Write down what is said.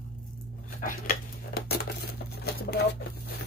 That's about.